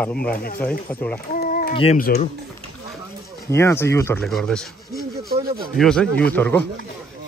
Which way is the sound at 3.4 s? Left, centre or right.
Centre.